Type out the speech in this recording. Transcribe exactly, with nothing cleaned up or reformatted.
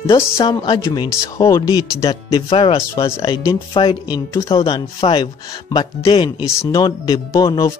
Though some arguments hold it that the virus was identified in two thousand five, but then it's not the bone of